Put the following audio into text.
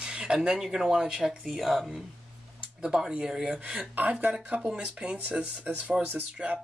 And then you're going to want to check the body area. I've got a couple mispaints as far as the strap.